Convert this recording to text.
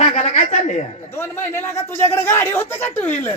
सांगायला काय चाललंय? 2 महिने लागा तुझ्याकडे गाडी होत का टू व्हीलर?